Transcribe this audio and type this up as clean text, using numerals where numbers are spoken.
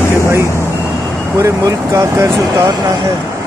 कि भाई पूरे मुल्क का कर्ज उतारना है।